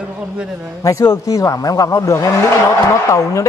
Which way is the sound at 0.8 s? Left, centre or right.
Left.